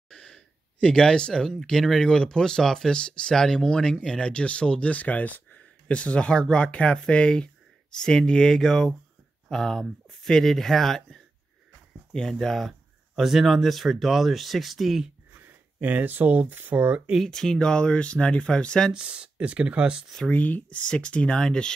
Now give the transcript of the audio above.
Hey guys, I'm getting ready to go to the post office Saturday morning, and I just sold this, guys. This is a Hard Rock Cafe, San Diego, fitted hat. And I was in on this for $1.60, and it sold for $18.95. It's going to cost $3.69 to ship.